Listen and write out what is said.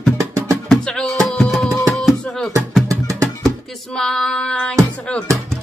Saxuur, saxuur, Kismaayo saxuur.